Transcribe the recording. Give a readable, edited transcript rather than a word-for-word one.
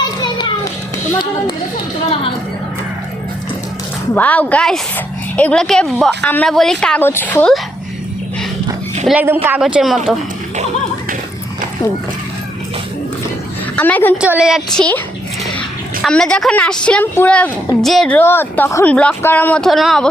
Wow guys, এগুলোকে আমরা বলি কাগজ ফুল। এগুলো একদম কাগজের মতো। আমরা এখন চলে যাচ্ছি। আমরা যখন আসছিলাম পুরো যে রোদ, তখন ব্লক করার মতো না।